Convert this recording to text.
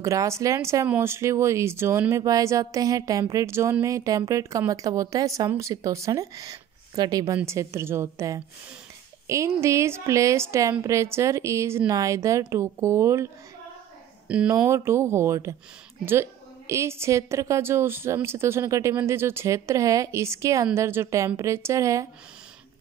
Grasslands है mostly वो इस जोन में पाए जाते हैं, टेम्परेट जोन में। टेम्परेट का मतलब होता है समशीतोष्ण कटिबंध क्षेत्र जो होता है। In this place temperature is neither too cold nor too hot. जो इस क्षेत्र का जो समशीतोष्ण कटिबंधीय जो क्षेत्र है इसके अंदर जो टेम्परेचर है।